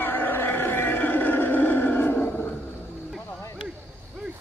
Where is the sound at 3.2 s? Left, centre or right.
Left.